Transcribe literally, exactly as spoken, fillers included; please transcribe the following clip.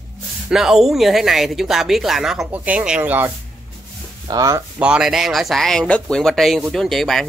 Nó ú như thế này thì chúng ta biết là nó không có kén ăn rồi. Đó, bò này đang ở xã An Đức, huyện Ba Tri của chú anh chị bạn.